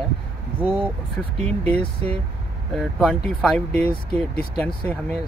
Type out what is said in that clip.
वो 15 डेज़ से 25 डेज़ के डिस्टेंस से हमें।